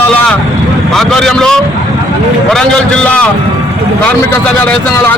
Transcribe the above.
ఆధ్వర్యంలో వరంగల్ జిల్లా కార్మిక సంఘ రైతు సంఘాల.